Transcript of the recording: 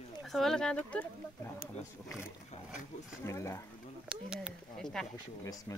أصور لك أنا يا دكتور؟ لا خلاص okay. بسم الله. افتح. بسم.